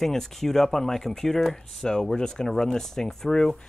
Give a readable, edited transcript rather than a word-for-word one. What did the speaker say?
Thing is queued up on my computer, so we're just going to run this thing through.